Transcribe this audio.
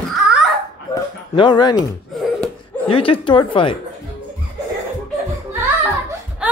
No running. You just sword fight.